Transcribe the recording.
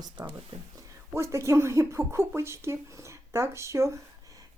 Поставити. Ось такі мої покупочки. Так що.